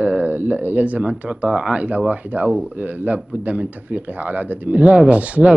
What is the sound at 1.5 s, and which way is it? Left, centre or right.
Speech, right.